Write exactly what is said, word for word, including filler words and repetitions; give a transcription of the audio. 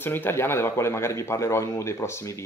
Italiana della quale magari vi parlerò in uno dei prossimi video.